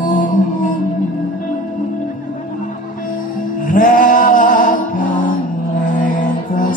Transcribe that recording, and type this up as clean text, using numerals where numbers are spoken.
Relakanlah yang telah.